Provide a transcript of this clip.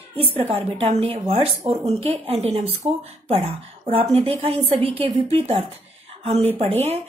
इस प्रकार बेटा हमने वर्ड्स और उनके एंटोनिम्स को पढ़ा और आपने देखा इन सभी के विपरीत अर्थ हमने पढ़े हैं।